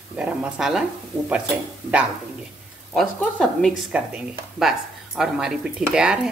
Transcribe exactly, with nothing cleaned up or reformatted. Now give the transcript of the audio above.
गरम मसाला ऊपर से डाल देंगे और उसको सब मिक्स कर देंगे बस, और हमारी पिट्ठी तैयार है।